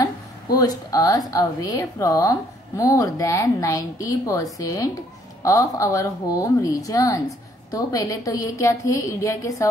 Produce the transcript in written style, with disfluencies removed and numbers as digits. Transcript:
Pushed us away from more than 90% of our home regions. तो पहले तो ये क्या थे, इंडिया के सब।